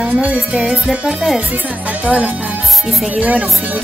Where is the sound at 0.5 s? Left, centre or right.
Centre.